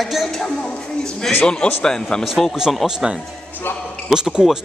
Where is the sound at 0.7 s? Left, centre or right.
Centre.